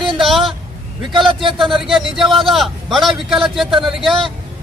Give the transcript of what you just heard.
ವಿಕಲಚೇತನರಿಗೆ, ನಿಜವಾದ ಬಡ ವಿಕಲಚೇತನರಿಗೆ.